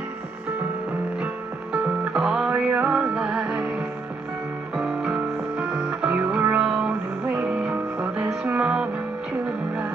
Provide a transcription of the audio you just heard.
All your life, you were only waiting for this moment to arrive.